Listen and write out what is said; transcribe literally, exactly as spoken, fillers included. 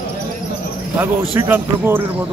ಹಾಗೂ ಶ್ರೀಕಾಂತ್ ಪ್ರಭು ಅವರು ಇರ್ಬೋದು.